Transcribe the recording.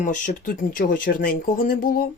Щоб тут нічого чорненького не було.